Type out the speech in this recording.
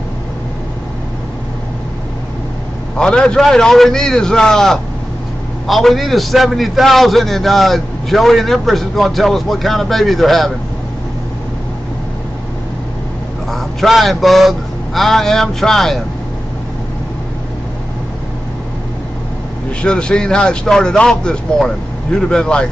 Oh, that's right. All we need is 70,000, and Joey and Empress is going to tell us what kind of baby they're having. I'm trying, Bug. I am trying. You should have seen how it started off this morning. You'd have been like,